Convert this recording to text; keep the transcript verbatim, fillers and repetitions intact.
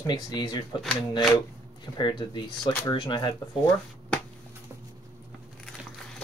Makes it easier to put them in and out compared to the slick version I had before.